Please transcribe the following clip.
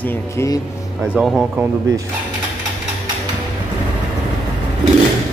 Aqui, mas olha o roncão do bicho.